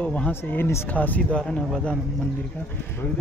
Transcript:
वहाँ से ये निष्कासी द्वारा नर्मदा मंदिर का।